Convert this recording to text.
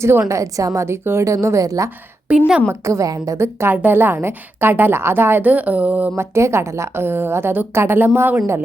കൊണ്ട് വെച്ചാൽ മതി, കേടൊന്നും വരില്ല. പിന്നെ നമുക്ക് വേണ്ടത് കടലാണ്. കടല, അതായത് മറ്റേ കടല, അതായത് കടലമാവുണ്ടല്ലോ.